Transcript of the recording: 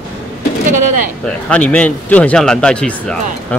这个对不对？对，它里面就很像蓝带起司啊，很。